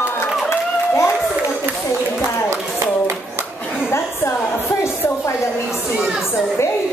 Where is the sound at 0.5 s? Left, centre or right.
Left.